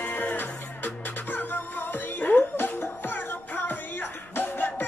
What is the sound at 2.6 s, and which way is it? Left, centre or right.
Music, left.